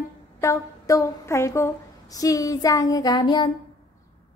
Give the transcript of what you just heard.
떡도 팔고 시장에 가면.